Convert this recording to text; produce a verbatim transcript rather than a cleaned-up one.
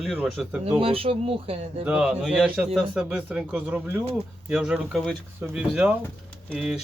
Щось так довго. Думаю, щоб мухи не дай Бог, не Да, ну я зараз це залетіли. все швидко зроблю. Я вже рукавички собі взяв. І.